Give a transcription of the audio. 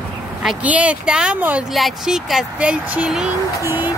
Aquí estamos, las chicas del Chilinqui.